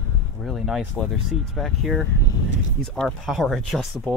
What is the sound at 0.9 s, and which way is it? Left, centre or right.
Speech, left.